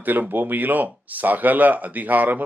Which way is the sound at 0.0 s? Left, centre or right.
Right.